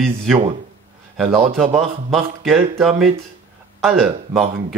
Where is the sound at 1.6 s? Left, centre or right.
Right.